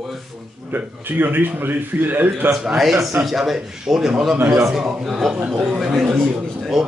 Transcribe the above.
Der Zionismus ist viel älter. Das weiß ich, aber ohne Holocaust.